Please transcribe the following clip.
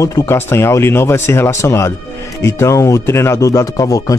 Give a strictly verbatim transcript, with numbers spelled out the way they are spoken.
Contra o Castanhal ele não vai ser relacionado. Então o treinador Dado Cavalcanti.